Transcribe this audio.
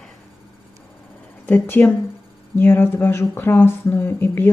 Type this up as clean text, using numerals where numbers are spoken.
Затем я развожу красную и белую.